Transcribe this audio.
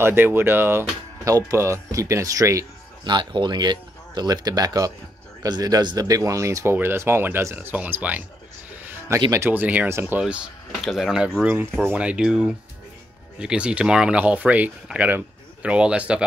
They would help keeping it straight, not holding it, to lift it back up. Because it does, the big one leans forward, the small one doesn't, the small one's fine. I keep my tools in here and some clothes because I don't have room for when I do. As you can see, tomorrow I'm gonna haul freight. I gotta throw all that stuff out.